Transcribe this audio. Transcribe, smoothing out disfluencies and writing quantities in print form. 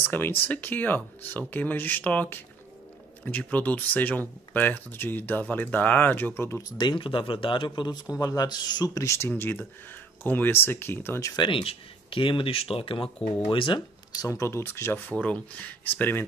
Basicamente isso aqui, ó, são queimas de estoque de produtos, sejam perto da validade, ou produtos dentro da validade, ou produtos com validade super estendida, como esse aqui. Então é diferente. Queima de estoque é uma coisa, são produtos que já foram experimentados.